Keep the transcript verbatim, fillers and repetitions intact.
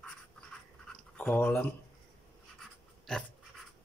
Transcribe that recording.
Column F.